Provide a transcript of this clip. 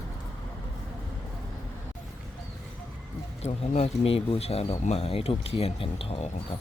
ตรงข้างนอกจะมีบูชาดอกไม้ธูปเทียนแผ่นทองครับ